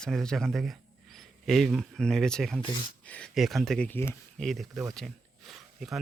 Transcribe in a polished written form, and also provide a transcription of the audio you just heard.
এসেছে এখান থেকে, এই নেমেছে এখান থেকে গিয়ে এই দেখতে পাচ্ছেন এখান।